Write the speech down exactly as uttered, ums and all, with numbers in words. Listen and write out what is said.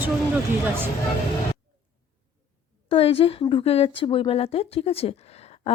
প্রচণ্ড ভিড় আছে। তো এই যে ঢুকে যাচ্ছি বইমেলাতে, ঠিক আছে।